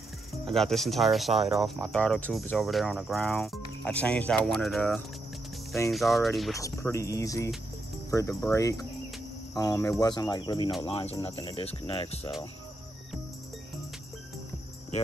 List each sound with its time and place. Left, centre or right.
0.5 s speech: centre
6.6 s speech: centre